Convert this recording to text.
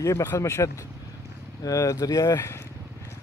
ये मेरे ख़्याल में शायद दरिया।